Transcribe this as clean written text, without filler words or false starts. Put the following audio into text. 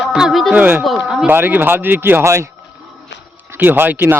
আমি তো বাড়ি কি ভাবছি কি হয় কি হয় কি না।